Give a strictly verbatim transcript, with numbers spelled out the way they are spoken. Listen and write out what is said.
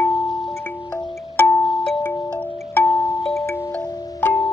(no speech)